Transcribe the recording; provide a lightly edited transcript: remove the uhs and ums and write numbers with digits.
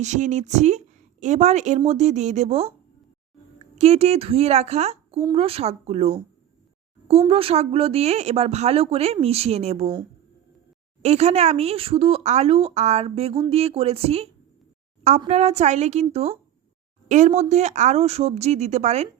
মিশিয়ে নিচ্ছি। এবার এর মধ্যে দিয়ে দেব কেটে ধুয়ে রাখা কুমড়ো শাকগুলো। কুমড়ো শাকগুলো দিয়ে এবার ভালো করে মিশিয়ে নেব। এখানে আমি শুধু আলু আর বেগুন দিয়ে করেছি, আপনারা চাইলে কিন্তু এর মধ্যে আরও সবজি দিতে পারেন।